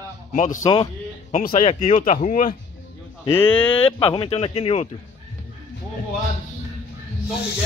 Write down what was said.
Modo som. Vamos sair aqui em outra rua. Epa, vamos entrando aqui em outro. Povoados São Miguel.